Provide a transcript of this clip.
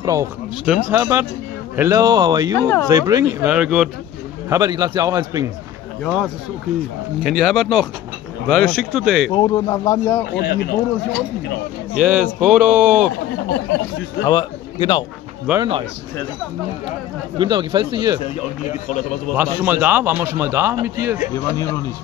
Braucht. Stimmt's, Herbert? Hello, how are you? Hello. They bring? Very good. Herbert, ich lasse dir auch eins bringen. Ja, es ist okay. Kennt ihr Herbert noch? Very chic today. Bodo in Alanya und die Bodo ist hier unten. Yes, Bodo. Aber genau, very nice. Günther, gefällt's dir hier? Warst du schon mal da? Waren wir schon mal da mit dir? Wir waren hier noch nicht.